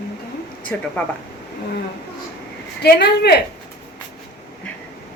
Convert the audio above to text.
ছোট বাবা। ট্রেন আসবে।